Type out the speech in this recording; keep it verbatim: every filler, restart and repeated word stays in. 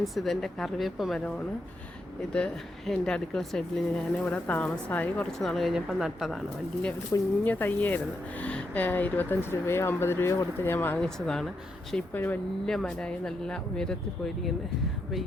ഇതെന്റെ കറിവേപ്പ് മരമാണ്. ഇത് എന്റെ അടുക്കള സൈഡിൽ ഞാനിവിടെ താമസമായി കുറച്ച് നാൾ കഴിഞ്ഞപ്പോൾ നട്ടതാണ്. വലിയ ഒരു കുഞ്ഞു തയ്യായിരുന്നു. ഇരുപത്തഞ്ച് രൂപയോ അമ്പത് രൂപയോ കൊടുത്ത് ഞാൻ വാങ്ങിച്ചതാണ്. പക്ഷേ ഇപ്പോൾ ഒരു വലിയ മരമായി നല്ല ഉയരത്തിൽ പോയിരിക്കുന്നത്. അപ്പോൾ.